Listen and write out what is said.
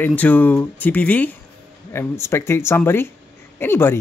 Into TPV and spectate somebody, anybody.